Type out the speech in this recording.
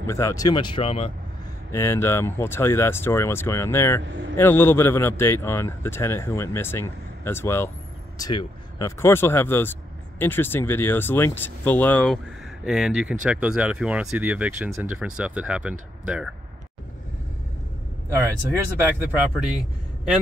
Without too much drama. And we'll tell you that story and what's going on there, and a little bit of an update on the tenant who went missing as well too. And of course we'll have those interesting videos linked below, and you can check those out if you want to see the evictions and different stuff that happened there. All right, so here's the back of the property and